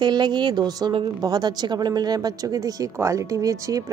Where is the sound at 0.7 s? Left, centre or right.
Right.